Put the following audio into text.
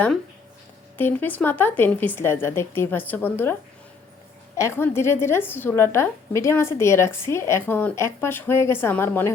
3 piece মাথা, 3 piece লেজা, দেখতেই পাচ্ছ বন্ধুরা। এখন ধীরে ধীরে চুলাটা মিডিয়াম আছে দিয়ে রাখছি। এখন এক পাশ হয়ে গেছে আমার মনে।